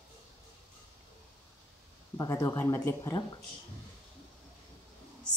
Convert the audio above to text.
बघा दोघांमधले फरक.